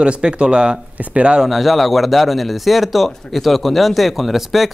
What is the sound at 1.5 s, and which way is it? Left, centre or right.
Speech, centre.